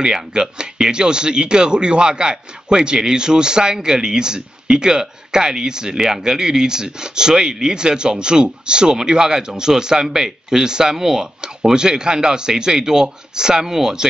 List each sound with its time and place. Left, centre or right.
0.0 s speech: right